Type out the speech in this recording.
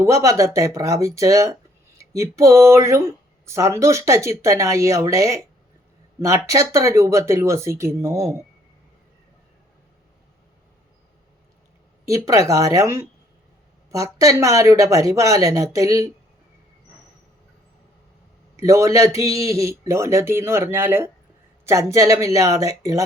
ധ്രുവപദത്തെ പ്രാപിച്ച് ഇപ്പോഴും സന്തുഷ്ടചിത്തനായി അവിടെ നക്ഷത്ര രൂപത്തിൽ വസിക്കുന്നു. ഇപ്രകാരം ഭക്തന്മാരുടെ പരിപാലനത്തിൽ ലോലധീഹി, ലോലധി എന്ന് പറഞ്ഞാൽ ചഞ്ചലമില്ലാതെ.